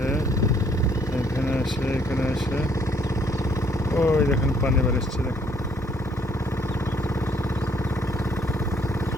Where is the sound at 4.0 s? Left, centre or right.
Left.